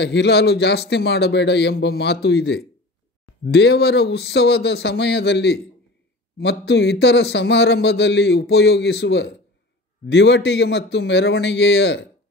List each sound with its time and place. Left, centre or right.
0.0 s a man's voice: left